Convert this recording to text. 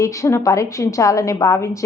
దీక్షను పరీక్షించాలని భావించి.